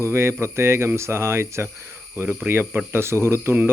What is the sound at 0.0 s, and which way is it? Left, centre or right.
Speech, right.